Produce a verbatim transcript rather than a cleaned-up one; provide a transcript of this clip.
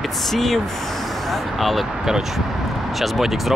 Підсів, але, коротше, зараз бодік зроблю.